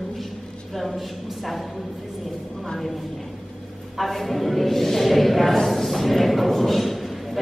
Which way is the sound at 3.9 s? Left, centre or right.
Centre.